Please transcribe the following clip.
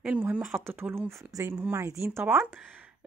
المهم حطيته لهم زي ما هم عايزين طبعا.